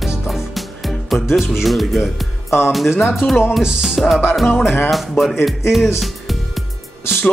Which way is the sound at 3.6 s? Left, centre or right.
Centre.